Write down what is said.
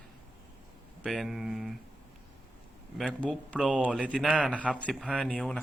เป็น MacBook Pro Retina นะครับ 15 นิ้วนะ